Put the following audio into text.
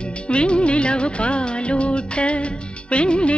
வெண்ணிலவு பாலூட்ட.